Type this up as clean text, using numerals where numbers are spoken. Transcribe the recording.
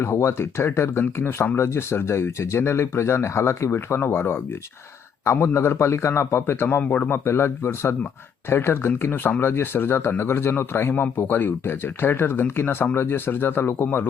હોવાથી ઠેર ઠેર ગંદકીનું સામ્રાજ્ય સર્જાયું છે, જેને લઈ પ્રજાને હાલાકી વેઠવાનો વારો આવ્યો છે. આમોદ નગરપાલિકાના પાપે તમામ વોર્ડમાં પહેલા જ વરસાદમાં ઠેર ઠેર ગંદકીનું સામ્રાજ્ય સર્જાતા નગરજનો ત્રાહિમામ પોકારી ઉઠ્યા છે. ઠેર ઠેર ગંદકીના સામ્રાજ્ય સર્જાતા લોકોમાં